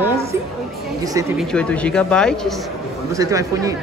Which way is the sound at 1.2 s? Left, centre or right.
Centre.